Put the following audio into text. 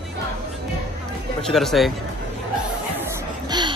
What you gotta say?